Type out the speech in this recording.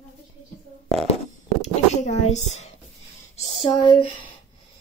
Okay guys, so.